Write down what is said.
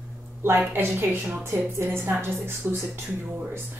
like educational tips, and it's not just exclusive to yours.